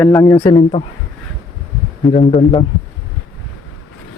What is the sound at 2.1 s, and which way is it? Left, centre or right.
Speech, left.